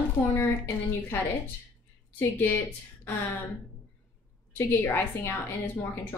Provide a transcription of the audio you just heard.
Corner and then you cut it to get your icing out, and it's more control.